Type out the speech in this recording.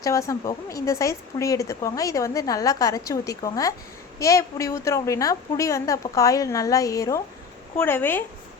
வாசம் போகும். இந்த சைஸ் புளி எடுத்துக்கோங்க. இதை வந்து நல்லா கரைச்சி ஊற்றிக்கோங்க. ஏன் இப்படி ஊற்றுறோம் அப்படின்னா புளி வந்து அப்போ காயில் நல்லா ஏறும். கூடவே